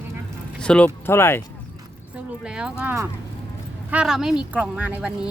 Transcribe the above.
สรุปเท่าไหร่ สรุปแล้วก็ ถ้าเราไม่มีกล่องมาในวันนี้